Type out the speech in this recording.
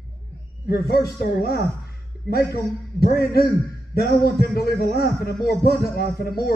Reverse their life, make them brand new, that I want them to live a life and a more abundant life and a more